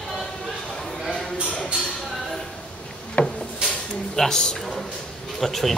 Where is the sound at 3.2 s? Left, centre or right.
Left.